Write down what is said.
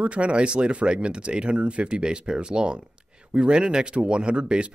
We're trying to isolate a fragment that's 850 base pairs long. We ran it next to a 100 base